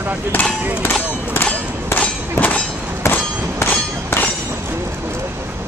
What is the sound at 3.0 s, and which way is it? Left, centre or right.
Clang, left.